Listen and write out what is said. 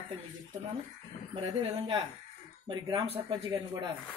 మీకు చెప్తున్నాను. మరి అదేవిధంగా మరి గ్రామ సర్పంచ్ గారిని కూడా.